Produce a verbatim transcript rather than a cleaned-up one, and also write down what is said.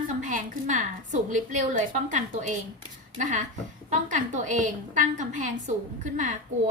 กำแพงขึ้นมาสูงลิบลิ่วเลยป้องกันตัวเองนะคะ ป้องกันตัวเองตั้งกำแพงสูงขึ้นมากลัว